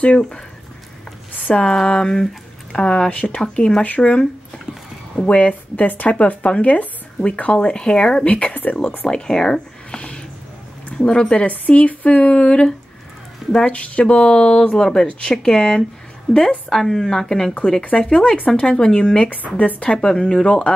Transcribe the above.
Soup, some shiitake mushroom with this type of fungus. We call it hair because it looks like hair. A little bit of seafood, vegetables, a little bit of chicken. This, I'm not going to include it because I feel like sometimes when you mix this type of noodle